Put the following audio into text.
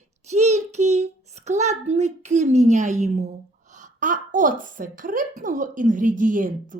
Тільки складники міняємо. А от секретного інгредієнту.